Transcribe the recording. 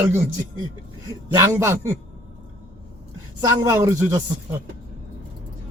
금지. 양방 쌍방으로 조졌어.